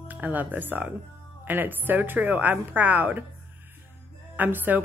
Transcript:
I love this song. And it's so true. I'm proud. I'm so